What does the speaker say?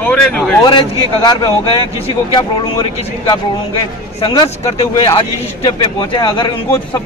ओवरेज की कगार पे हो गए हैं। किसी को क्या प्रॉब्लम हो रही, किसी को क्या प्रॉब्लम हो गई, संघर्ष करते हुए आज इस स्टेप पे पहुंचे हैं। अगर उनको सब।